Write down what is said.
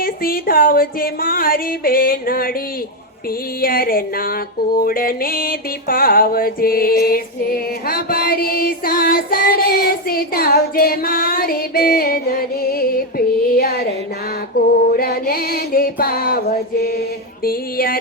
સીધાવજે મારી બેનડી, પિયરના કુળને દીપાવજે. સ્નેહ ભરી સાસરે સીધાવજે મારી બેનડી, પિયરના કુળને દીપાવજે. દિયર.